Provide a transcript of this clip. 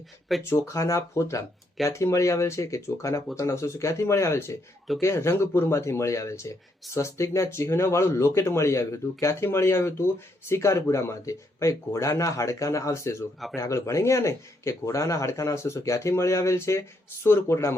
પછી ચોખાના ફોતરા ક્યાંથી મળી આવેલ છે? કે ચોખાના ફોતરાના અવશેષો ક્યાંથી મળી આવેલ છે? તો કે રંગપુરમાંથી મળી આવેલ છે. સ્વસ્તિકના ચિહ્ન વાળું લોકેટ મળી આવ્યું હતું. ક્યાંથી મળી આવ્યું હતું? શિકારપુરામાંથી. ભાઈ, ઘોડાના હાડકાના અવશેષો આપણે આગળ ભણી ગયા ને કે ઘોડાના હાડકાના અવશેષો ક્યાંથી મળી આવેલ છે? સુરકોટડામાં.